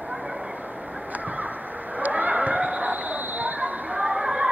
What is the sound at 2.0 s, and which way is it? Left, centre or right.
Basketball bounce, right.